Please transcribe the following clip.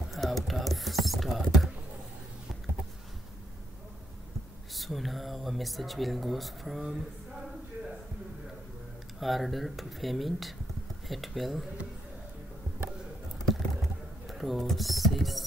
Out of stock. So now a message will goes from order to payment. It will process.